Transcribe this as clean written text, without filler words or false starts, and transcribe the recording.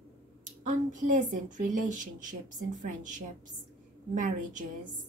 Unpleasant relationships and friendships, marriages.